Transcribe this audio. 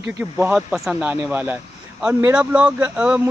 क्योंकि बहुत पसंद आने वाला है। और मेरा व्लॉग।